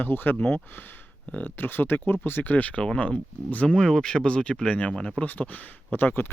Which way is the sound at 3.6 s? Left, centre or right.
Centre.